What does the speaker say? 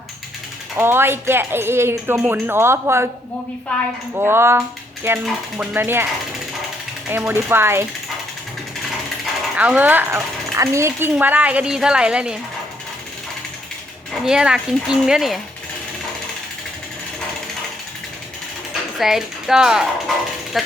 อ๋อไอ้แกะไอ้ตัวหมุน อ๋อพอ Modify อ๋อแกนหมุนนะเนี่ย ไอ้ modify เอาเถอะอันนี้กิ้งมาได้ก็ดีเท่าไหร่แล้วนี่ อันนี้หนักจริงๆเนี่ยนี่ใส่ก็